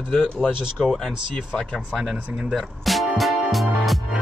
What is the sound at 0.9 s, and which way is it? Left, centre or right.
Speech, centre.